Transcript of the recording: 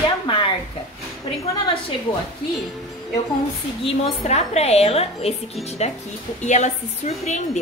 A marca. Porém, quando ela chegou aqui, eu consegui mostrar pra ela esse kit da Kiko e ela se surpreendeu.